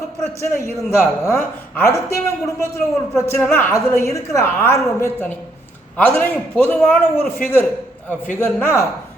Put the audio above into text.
பிரச்சனை இருந்தாலும் அடுத்தவன் குடும்பத்தில் ஒரு பிரச்சனைனா அதில் இருக்கிற ஆர்வமே தனி. அதுலேயும் பொதுவான ஒரு ஃபிகர்னால்.